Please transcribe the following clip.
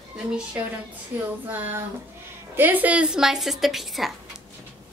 Let me show them to them. This is my sister Pizza.